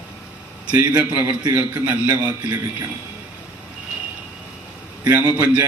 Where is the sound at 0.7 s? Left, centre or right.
Centre.